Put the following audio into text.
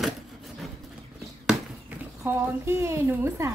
ของที่หนูสั่ง